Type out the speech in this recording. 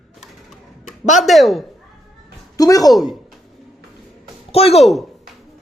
বাদ দেও। তুমি কই? কই গো?